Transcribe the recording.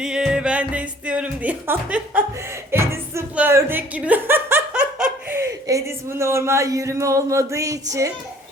Diye ben de istiyorum diye. Edis zıpla ördek gibi. Edis bu normal yürüme olmadığı için.